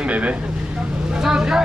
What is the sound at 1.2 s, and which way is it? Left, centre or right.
Speech, centre.